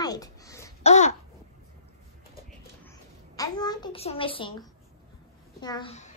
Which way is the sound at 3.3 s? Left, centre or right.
Centre.